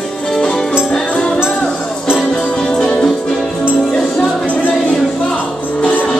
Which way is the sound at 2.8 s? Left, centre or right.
Centre.